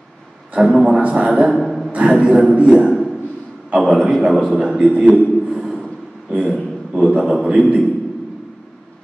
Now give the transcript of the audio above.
Karena merasa ada kehadiran dia. Apalagi kalau sudah ditiup, ya, tambah merinding.